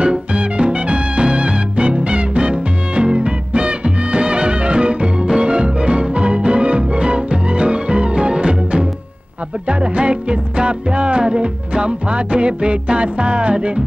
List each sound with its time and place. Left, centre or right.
0.0 s music: right